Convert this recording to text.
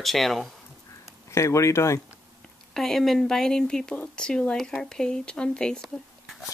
Channel. Okay, what are you doing? I am inviting people to like our page on Facebook.